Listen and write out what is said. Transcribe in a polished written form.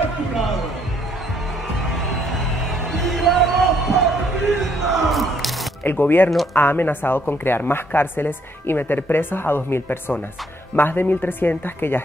Tu lado. ¡Y vamos por Vilma! El gobierno ha amenazado con crear más cárceles y meter presos a 2.000 personas, más de 1.300 que ya